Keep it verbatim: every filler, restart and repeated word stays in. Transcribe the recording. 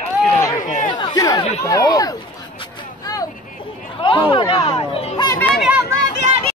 Get out of here, ball. Get out of here, ball. Oh. Oh, my God. Hey, baby, I love the idea.